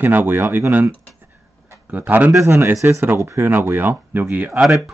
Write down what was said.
핀하고요. 이거는 다른 데서는 SS라고 표현하고요. 여기 RF.